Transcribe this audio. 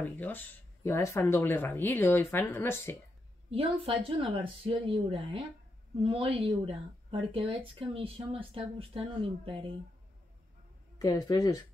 Meravellós. I a vegades fan doble rabillo i fan, no sé. Jo em faig una versió lliure, eh? Molt lliure, perquè veig que a mi això m'està costant un imperi. Que després dius,